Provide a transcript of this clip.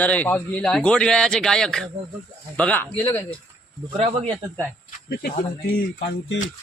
अरे, गोड गळ्याचे गायक बघा. गेलो काय ते? डुकरा बघ येतात काय. कालुती.